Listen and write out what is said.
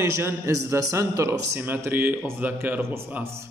Origin is the center of symmetry of the curve of f.